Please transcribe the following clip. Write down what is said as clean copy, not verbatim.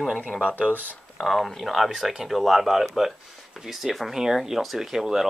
Do anything about those. You know, obviously I can't do a lot about it, but if you see it from here, you don't see the cables at